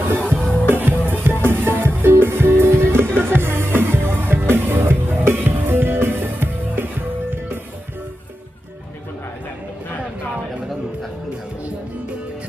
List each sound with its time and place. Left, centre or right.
0.1 s music: right
0.3 s music: centre
0.7 s music: right